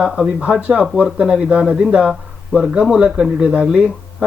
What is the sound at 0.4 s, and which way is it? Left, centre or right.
Speech, centre.